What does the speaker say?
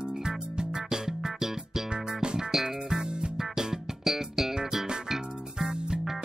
(no speech)